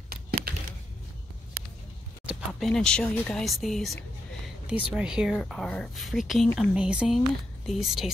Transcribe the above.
To pop in and show you guys these. These right here are freaking amazing. These taste